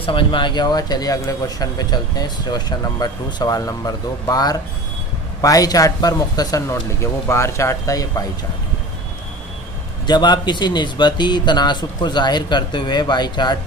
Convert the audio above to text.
समझ में आ गया होगा। चलिए अगले क्वेश्चन पे चलते हैं। क्वेश्चन नंबर 2, सवाल नंबर 2, बार पाई चार्ट पर मुख्तसर नोट लिखिए। वो बार चार्ट था, ये पाई चार्ट। जब आप किसी निस्बती तनासुब को ज़ाहिर करते हुए पाई चार्ट।